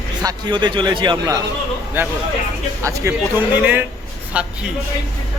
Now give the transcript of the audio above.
সাক্ষী হতে চলেছি আমরা। দেখো আজকে প্রথম দিনের সাক্ষী।